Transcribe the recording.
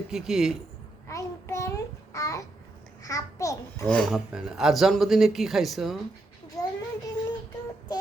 কি কি? I pen R half pen. O, half pant. আর জন্মদিনে কি খাইছো? জন্মদিনে তো।